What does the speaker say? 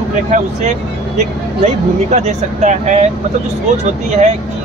रूपरेखा है उसे एक नई भूमिका दे सकता है। मतलब जो सोच होती है कि।